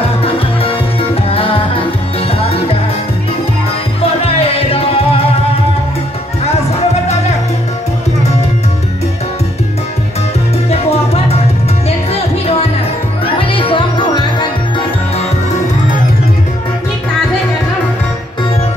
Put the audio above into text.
บ่ได้ดอก สนุกกันต่อจ้ะ จะบอกว่าแดนเซอร์พี่ดอนน่ะ ไม่ได้ซ้อมเข้าหากัน ยิกตาใส่กันเนาะ